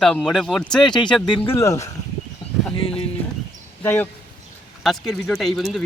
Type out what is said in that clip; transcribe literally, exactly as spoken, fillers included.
তা মনে পড়ছে সেই সব দিনগুলো। যাই হোক, আজকের ভিডিওটা এই পর্যন্ত।